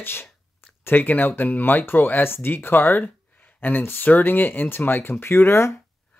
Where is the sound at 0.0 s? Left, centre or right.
Left.